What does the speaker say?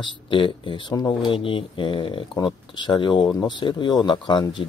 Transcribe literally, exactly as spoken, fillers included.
して、その上に、えー、この車両を乗せるような感じ。